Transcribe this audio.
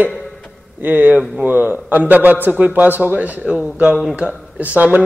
ये अहमदाबाद से कोई पास होगा गांव उनका सामान्य।